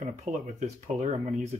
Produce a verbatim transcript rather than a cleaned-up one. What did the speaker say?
I'm going to pull it with this puller. I'm going to use a